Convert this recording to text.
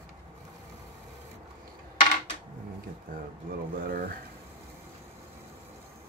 Let me get that a little better.